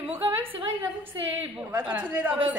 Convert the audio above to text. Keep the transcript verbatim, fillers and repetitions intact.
Bon, quand même, c'est vrai, j'avoue que c'est bon. On va voilà. continuer la recette.